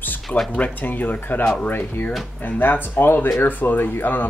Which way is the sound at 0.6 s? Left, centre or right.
Left.